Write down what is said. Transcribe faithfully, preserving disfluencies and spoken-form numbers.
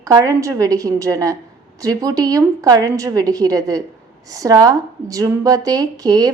கழன்று விடுகின்றன. திரிபுடியும் கழன்று விடுகிறது. ஸ்ரா ஜ்ரும்பதே.